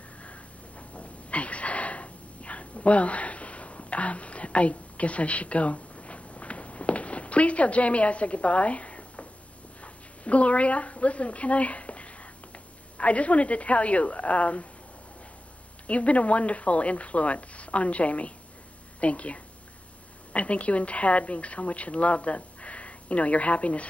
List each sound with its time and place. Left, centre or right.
0.2 s a sound: left
9.8 s a woman's voice: left
15.9 s speech: left